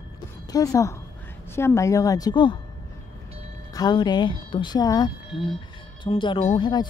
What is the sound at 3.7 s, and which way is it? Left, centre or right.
Speech, centre.